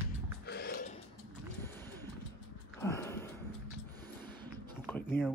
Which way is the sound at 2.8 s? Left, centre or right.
Centre.